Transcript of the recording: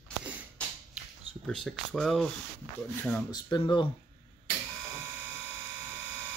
Super 612, go ahead and turn on the spindle.